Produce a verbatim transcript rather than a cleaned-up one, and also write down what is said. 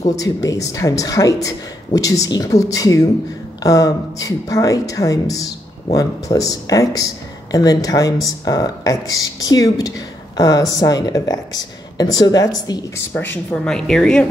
Equal to base times height, which is equal to um, two pi times one plus x, and then times uh, x cubed uh, sine of x. And so that's the expression for my area.